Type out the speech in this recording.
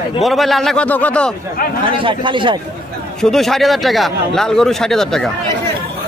বড় ভাই লালটা কত? কত? খালি 60, খালি 60। শুধু 60,000 টাকা। লাল গরু 60,000 টাকা।